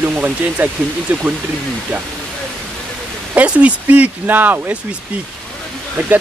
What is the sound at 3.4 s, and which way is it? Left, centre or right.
Speech, right.